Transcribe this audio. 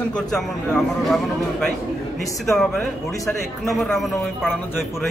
କରୁଛୁ ଆମର ରାମନବମୀ ପାଇଁ। ନିଶ୍ଚିତ ଭାବରେ ଓଡ଼ିଶାରେ ଏକ ନମ୍ବର ରାମନବମୀ ପାଳନ ଜୟପୁରରେ।